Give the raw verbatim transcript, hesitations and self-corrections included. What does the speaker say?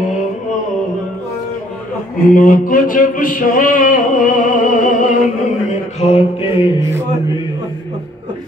माँ को जब शाम में खाते हुए।